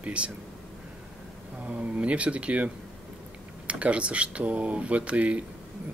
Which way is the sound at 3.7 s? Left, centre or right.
Right.